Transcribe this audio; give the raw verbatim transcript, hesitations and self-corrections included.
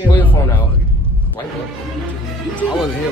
Pull your phone out. Swipe up. I wasn't here.